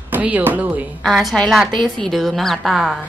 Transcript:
ไม่เยอะเลยใช้ลาเต้สีเดิมนะคะตา